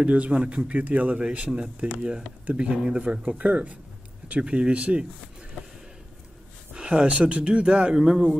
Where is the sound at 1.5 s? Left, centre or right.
Right.